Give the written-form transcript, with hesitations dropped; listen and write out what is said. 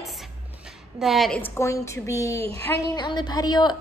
That it's going to be hanging on the patio.